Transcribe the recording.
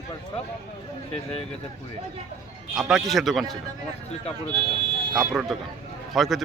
সব শেষ হয়ে গেছে পুড়ে। আপনার কিসের দোকান ছিল? আমার ছিল কাপড়ের দোকান। কাপড়ের দোকান। ক্ষয়ক্ষতি।